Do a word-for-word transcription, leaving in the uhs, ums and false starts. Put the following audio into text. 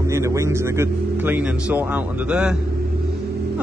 The inner wings and a good clean and sort out under there.